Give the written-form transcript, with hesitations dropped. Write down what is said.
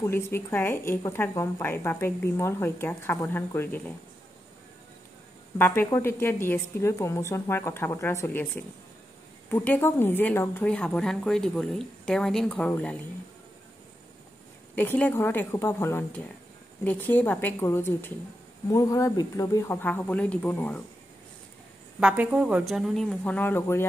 Police বিষয়াই এই কথা গম পাই বাপেক বিমল শইকীয়াক সাৱধান কৰি দিলে। বাপেকৰ তেতিয়া DSPলৈ প্ৰমোচন হোৱাৰ কথা-বতৰা চলি আছিল। পুতেকক নিজে লগ ধৰি সাৱধান কৰি দিবলৈ তেওঁ এদিন ঘৰ ওলালহি। দেখিলে ঘৰত এসোপা ভলণ্টিয়াৰ। দেখিয়েই বাপেক গৰজি উঠিল, মোৰ ঘৰত বিপ্লৱীৰ সভা হ'বলৈ দিব নোৱাৰোঁ। বাপেকৰ গৰ্জন শুনি মোহনৰ লগৰীয়া।